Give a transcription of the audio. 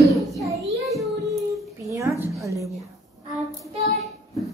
পেঁয়াজ আর লেবু।